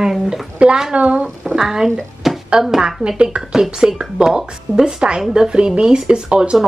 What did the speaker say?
And planner and a magnetic keepsake box. This time the freebies is also